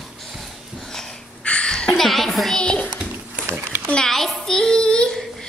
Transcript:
Can I see? Can I see?